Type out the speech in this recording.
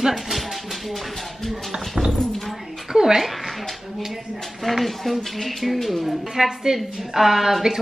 Look. Cool, right? That is so cute. I texted Victoria.